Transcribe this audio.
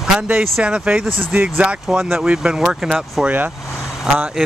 Hyundai Santa Fe. This is the exact one that we've been working up for you.